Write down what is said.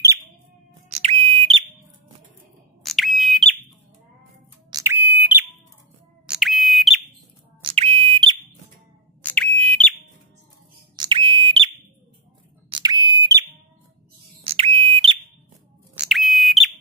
(no speech)